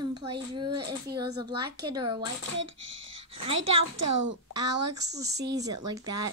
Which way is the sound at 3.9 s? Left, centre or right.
Right.